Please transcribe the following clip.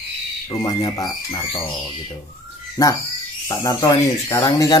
rumahnya Pak Narto gitu. Nah, Pak Narto ini sekarang ini kan